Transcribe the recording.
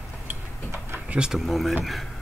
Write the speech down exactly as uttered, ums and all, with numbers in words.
Just a moment.